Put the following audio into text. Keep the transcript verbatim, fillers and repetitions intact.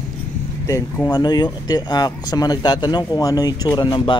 Then kung ano yung uh, sa mga nagtatanong kung ano yung itsura ng bahay.